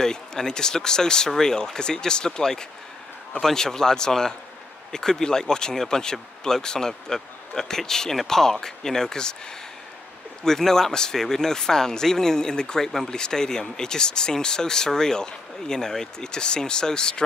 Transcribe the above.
And it just looked so surreal because it just looked like a bunch of lads on a, it could be like watching a bunch of blokes on a pitch in a park, you know, because with no atmosphere, with no fans, even in the great Wembley Stadium, it just seemed so surreal, you know, it just seemed so strange.